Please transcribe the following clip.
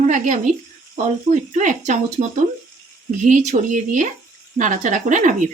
আগে আমি অল্প একটু 1 চামচ মতন ঘি ছড়িয়ে দিয়ে নাড়াচাড়া করে নামিয়ে।